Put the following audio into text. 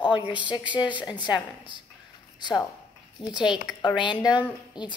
All your sixes and sevens. So you take a random, you